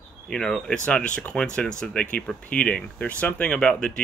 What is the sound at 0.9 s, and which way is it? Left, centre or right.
Speech, left.